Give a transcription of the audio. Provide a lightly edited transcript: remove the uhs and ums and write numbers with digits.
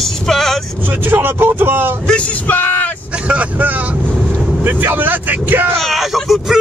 Qu'est-ce qui se passe? Je serai toujours là pour toi. Qu'est-ce qui se passe? Mais ferme-la ta gueule. Ah, j'en peux plus.